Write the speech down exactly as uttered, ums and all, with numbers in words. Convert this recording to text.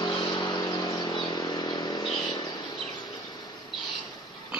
(no speech)